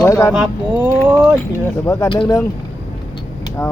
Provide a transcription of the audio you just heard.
มอกัน ครับโอ้ย เสมอกัน1-1เอา